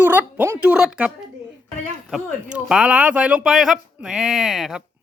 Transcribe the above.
รสผงชูรสครับ ครับปลาร้าใส่ลงไปครับแน่ครับ